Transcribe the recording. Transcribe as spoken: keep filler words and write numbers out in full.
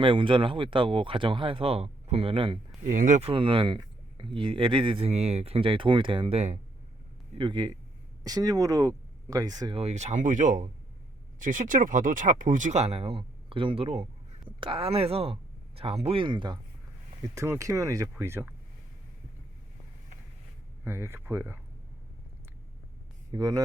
운전을 하고 있다고 가정하에서 보면은 이 앵글 프로는 이 엘이디 등이 굉장히 도움이 되는데, 여기 신지모루가 있어요. 이게 잘 안 보이죠? 지금 실제로 봐도 잘 보이지가 않아요. 그 정도로 까매서 잘 안 보입니다. 이 등을 켜면 이제 보이죠? 네, 이렇게 보여요. 이거는.